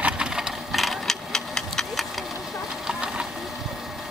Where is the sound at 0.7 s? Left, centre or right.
Centre.